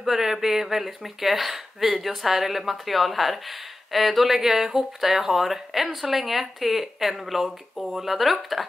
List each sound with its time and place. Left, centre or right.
0.0 s speech: centre